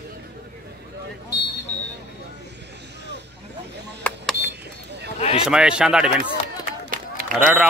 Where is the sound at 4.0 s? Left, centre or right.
Centre.